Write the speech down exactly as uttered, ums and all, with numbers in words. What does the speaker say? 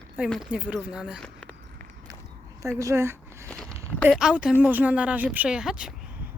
Pavement niewyrównane. Także y, autem można na razie przejechać.